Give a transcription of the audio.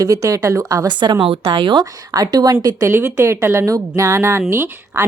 తెలివితేటలు అవసరమవుతాయో అటువంటి తెలివితేటలను, జ్ఞానాన్ని.